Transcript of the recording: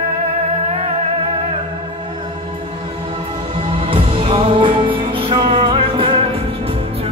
Sharpness.